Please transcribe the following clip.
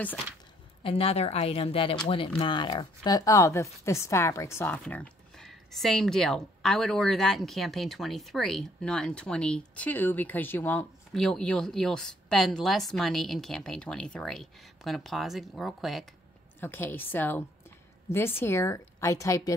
Another item that it wouldn't matter. But oh, this fabric softener. Same deal. I would order that in campaign 23, not in 22, because you won't, you'll spend less money in campaign 23. I'm going to pause it real quick. Okay, so this here, I typed in.